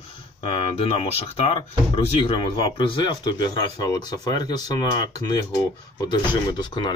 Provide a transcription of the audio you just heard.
Динамо Шахтар. Розіграємо два призи: автобіографію Алекса Фергюсона, книгу «Одержимий досконально».